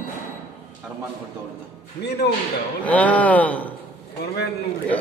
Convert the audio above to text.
अरमान उल्टा उल्टा। Me know उल्टा। हाँ।